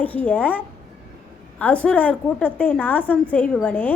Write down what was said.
அசுரர் கூட்டத்தை நாசம் செய்பவனே.